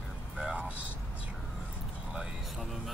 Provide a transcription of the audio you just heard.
Summer.